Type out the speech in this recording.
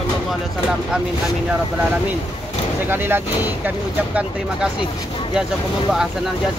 Sallallahu alaihi wasallam. Amin amin ya rabbal alamin. Sekali lagi kami ucapkan terima kasih. Jazakumullah ahsanal jaza.